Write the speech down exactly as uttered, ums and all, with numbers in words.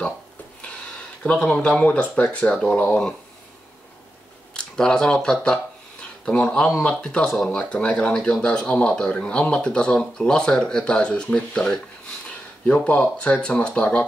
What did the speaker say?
Katsotaan, mitä muita speksejä tuolla on. Täällä sanotaan, että tämä on ammattitason, vaikka meikäläinenkin on täys amatööri, niin ammattitason laseretäisyysmittari jopa seitsemänsataakaksikymmentä.